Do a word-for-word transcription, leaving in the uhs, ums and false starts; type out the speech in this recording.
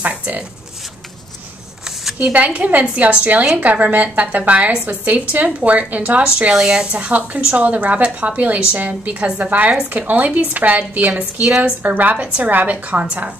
Infected. He then convinced the Australian government that the virus was safe to import into Australia to help control the rabbit population because the virus could only be spread via mosquitoes or rabbit-to-rabbit contact.